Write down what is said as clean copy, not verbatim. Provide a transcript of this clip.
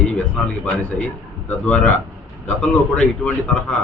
వ్యసనాలకి బానిసయి తద్వారా గతంలో కూడా ఇటువంటి తరహా.